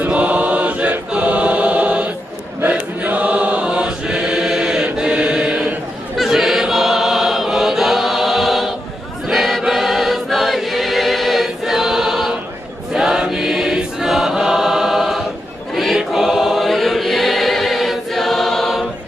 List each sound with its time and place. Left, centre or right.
0.0 s chant: right
2.6 s choir: right
6.1 s choir: centre